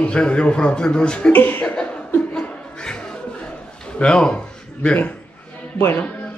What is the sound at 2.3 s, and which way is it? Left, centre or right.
Chuckle, centre.